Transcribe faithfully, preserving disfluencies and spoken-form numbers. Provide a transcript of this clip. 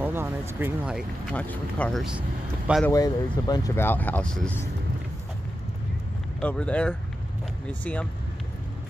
Hold on, it's green light. Watch for cars. By the way, there's a bunch of outhouses over there. You see them?